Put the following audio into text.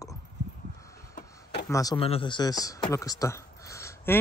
Más o menos ese es lo que está.